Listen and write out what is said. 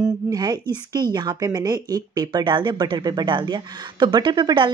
है इसके यहाँ पे मैंने एक पेपर डाल दिया, बटर पेपर डाल दिया। तो बटर पेपर डालने